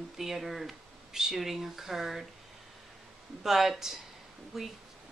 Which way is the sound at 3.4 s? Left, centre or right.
Centre.